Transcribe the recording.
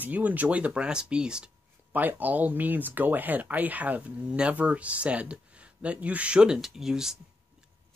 You enjoy the Brass Beast, by all means go ahead. I have never said that you shouldn't use.